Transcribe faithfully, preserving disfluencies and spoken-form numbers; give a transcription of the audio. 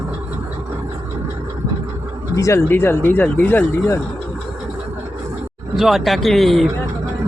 Diesel, diesel, diesel, diesel, diesel. જો આ ટાંકી.